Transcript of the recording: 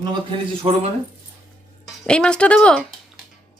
মাছ খেয়ে নিয়েছি সরো মানে। এই মাছটা দেবো?